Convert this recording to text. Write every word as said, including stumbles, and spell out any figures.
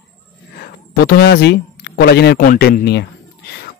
প্রথমে আসি কোলাজেনের কন্টেন্ট নিয়ে।